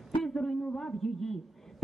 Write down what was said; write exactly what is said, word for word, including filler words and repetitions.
Ти зруйнував її.